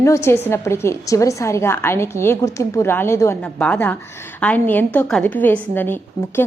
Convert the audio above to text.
ఎన్నో చేసినప్పటికీ చివరిసారిగా ఆయనకి ఏ గుర్తింపు రాలేదు అన్న బాధ ఆయన్ని ఎంతో కదిపివేసిందని, ముఖ్యంగా.